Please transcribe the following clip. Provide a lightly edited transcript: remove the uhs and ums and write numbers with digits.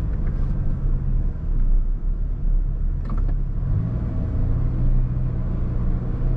(no speech)